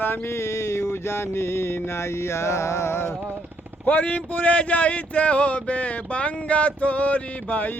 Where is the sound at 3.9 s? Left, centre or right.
Left.